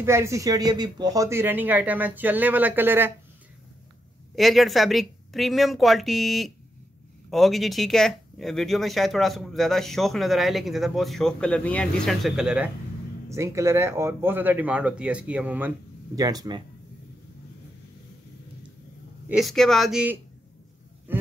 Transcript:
प्यारी सी शर्ट, ये भी बहुत ही रनिंग आइटम है, चलने वाला कलर है, air jet fabric, premium quality होगी जी, ठीक है। वीडियो में शायद थोड़ा सा ज़्यादा शौक नज़र आए, लेकिन ज़्यादा बहुत शौक कलर नहीं है, डिसेंट से कलर है, जिंक कलर है और बहुत ज़्यादा डिमांड होती है इसकी अमूमन जेंट्स में। इसके बाद जी।